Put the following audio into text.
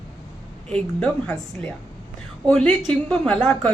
एकदम हसल्या. ओले चिंब मला.